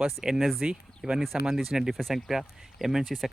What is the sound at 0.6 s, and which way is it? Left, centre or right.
Speech, centre.